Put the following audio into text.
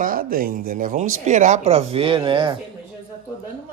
Nada ainda, né? Vamos esperar pra ver, né? Eu sei, mas eu já tô dando uma.